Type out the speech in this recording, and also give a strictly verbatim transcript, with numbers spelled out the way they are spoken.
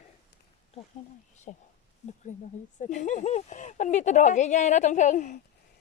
ดอกน้อยๆใช่ ดอกน้อยๆ มันมีแต่ดอกใหญ่ๆนะทั้งเทิง